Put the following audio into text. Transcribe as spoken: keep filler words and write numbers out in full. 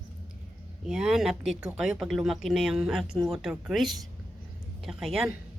Yan, update ko kayo pag lumaki na yung aking watercress. Tsaka yan.